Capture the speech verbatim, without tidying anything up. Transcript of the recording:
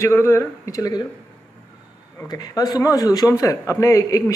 नीचे करो तो जरा, नीचे लेके जाओ। ओके, और सुमो सोम सर, अपने एक, एक।